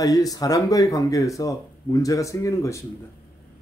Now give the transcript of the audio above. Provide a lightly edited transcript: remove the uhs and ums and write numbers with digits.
이 사람과의 관계에서 문제가 생기는 것입니다.